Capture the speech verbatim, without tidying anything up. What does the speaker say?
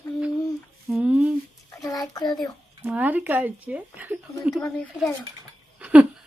হুম। একটা লাইক করে দিও। মার কাছে। তোমার ফিরে।